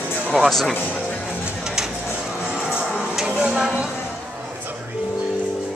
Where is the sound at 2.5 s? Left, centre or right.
Right.